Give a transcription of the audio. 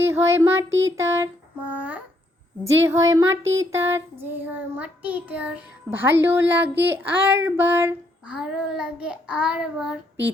হয় মাটি তার। মা। যে হয় মাটি তার। যে হয় মাটি তার। ভালো লাগে আরবার। ভালো লাগে আরবার।